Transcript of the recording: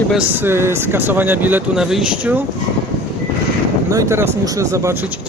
Bez skasowania biletu na wyjściu. No i teraz muszę zobaczyć, gdzie.